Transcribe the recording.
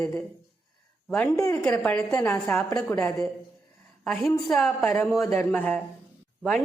வண்டு இருக்கிற பழத்தை நான் சாப்பிடக்கூடாது. அஹிம்சா பரமோ தர்மக.